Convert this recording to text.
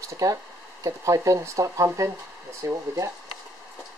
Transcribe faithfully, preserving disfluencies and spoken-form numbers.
Stick out, get the pipe in, start pumping, and see what we get.